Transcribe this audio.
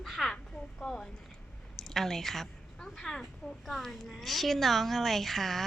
ถามครูก่อนอะ อะไรครับ ต้องถามครูก่อนนะ ชื่อน้องอะไรคะ?